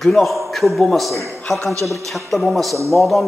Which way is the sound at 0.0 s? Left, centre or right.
Centre.